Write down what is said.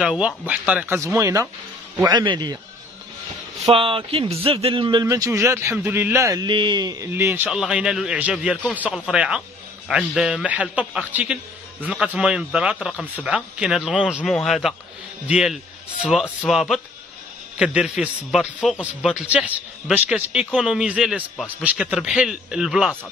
هو بواحد الطريقة زوينة وعملية. فكاين بزاف ديال المنتوجات الحمد لله اللي ان شاء الله غينالوا الإعجاب ديالكم في سوق القريعه عند محل Top Article، زنقه ماين الدرات رقم 7. كاين هذا ال rangement هذا ديال الصبابط، كدير فيه الصباط الفوق والصباط لتحت باش كت économiser l'espace، باش كتربحي البلاصة.